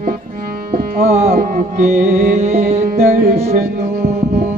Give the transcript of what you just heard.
आपके दर्शनों।